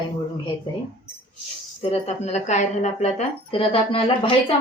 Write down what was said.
ओढून घ्यायचं आहे. तर आता आपल्याला काय राहिलं आपलं आता, तर आता आपल्याला बाहीचा.